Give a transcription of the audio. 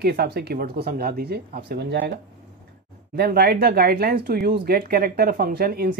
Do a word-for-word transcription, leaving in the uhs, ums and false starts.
के हिसाब से कीवर्ड्स को समझा दीजिए, आपसे बन जाएगा। Then write the guidelines to use get character function in।